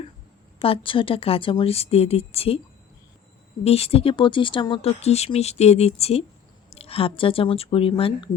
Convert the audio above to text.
5-6টা কাঁচামরিচ দিয়ে দিচ্ছি। 20 থেকে 25টা মতো কিশমিশ দিয়ে দিচ্ছি। হাফ চা চামচ পরিমাণ।